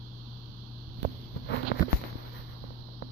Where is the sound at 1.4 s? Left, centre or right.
Left.